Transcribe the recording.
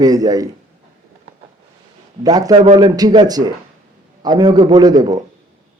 হয়ে যাই। ডাক্তার বলেন, ঠিক আছে, আমি ওকে বলে দেব।